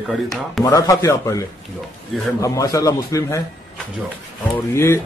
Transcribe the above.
था। मराठा थे आप पहले? ये है। अब माशाल्लाह मुस्लिम हैं। जो। और ये।